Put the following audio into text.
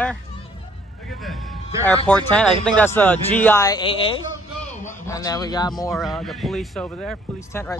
Airport tent. I think that's the GIAA. And then we got more the police over there. Police tent right